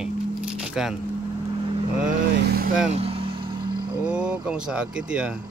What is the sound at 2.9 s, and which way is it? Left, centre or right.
Vehicle, right.